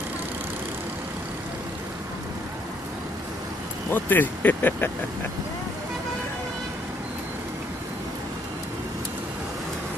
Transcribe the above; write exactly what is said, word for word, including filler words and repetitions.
वो तेरी।